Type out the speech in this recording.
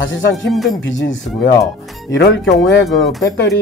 사실상 힘든 비즈니스고요. 이럴 경우에 그 배터리